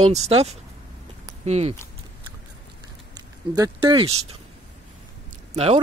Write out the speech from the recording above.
Stuff. The taste. I